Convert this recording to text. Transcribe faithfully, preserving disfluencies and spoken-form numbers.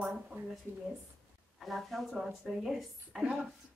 One, obviously yes. And I've helped one, so yes, I have.